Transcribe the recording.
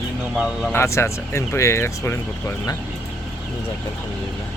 বিভিন্ন মাল। আচ্ছা আচ্ছা, এক্সপোর্ট ইম্পোর্ট করেন না? যাক, আলহামদুলিল্লাহ।